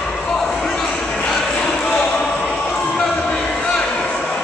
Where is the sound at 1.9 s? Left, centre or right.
Centre.